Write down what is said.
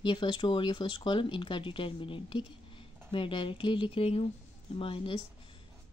ये first row और ये फर्स्ट कॉलम, इनका डिटर्मिनेंट, ठीक है। मैं डायरेक्टली लिख रही हूँ, माइनस।